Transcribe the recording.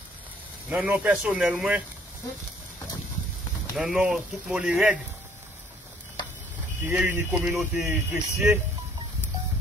Nan non pèsonèl mwen, nan non tout Molirèg ki reyini kominote Gresye.